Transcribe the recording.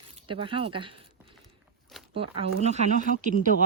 แต่ว่าเฮากะ บ่เอาเนาะค่ะเนาะเฮากินดอก